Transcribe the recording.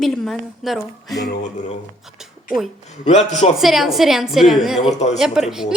Біля мене. Здорово. Здорово, здорово. Ой. Ти що, офігел? Сорян, сорян, сорян. Блін, я вертаюся на три блоки.